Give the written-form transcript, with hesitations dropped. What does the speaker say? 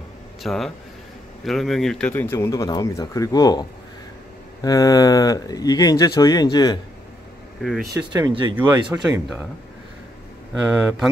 자, 여러 명일 때도 이제 온도가 나옵니다. 그리고 이게 이제 저희의 이제 그 시스템 이제 UI 설정입니다.